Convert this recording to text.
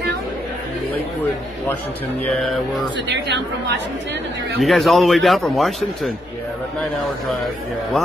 Lakewood, Washington, yeah, we're... So they're down from Washington, and they're You guys all the way down from Washington? Yeah, about 9-hour drive, yeah. Wow.